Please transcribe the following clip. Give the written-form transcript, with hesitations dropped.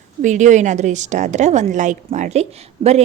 Video ಏನಾದರೂ ಇಷ್ಟ ಆದರೆ ಒಂದು ಲೈಕ್ ಮಾಡಿರಿ. ಬರ್ರಿ.